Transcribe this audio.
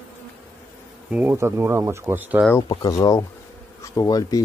Вот одну рамочку оставил, показал, что в Альпе.